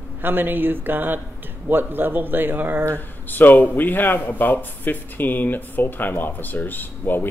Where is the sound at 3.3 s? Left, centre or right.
Left.